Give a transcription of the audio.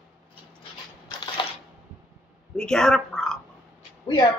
We got a problem. We are